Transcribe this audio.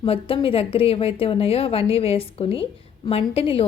మొత్తం మీ దగ్గర ఏవైతే ఉన్నాయో అవన్నీ వేసుకుని మంటని లో